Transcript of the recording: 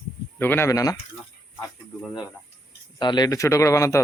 ঢোকানো হবে না? না? না, 8 ফুট ঢুকানো যাবে না। তাহলে একটু ছোটো করে বানাতে হবে।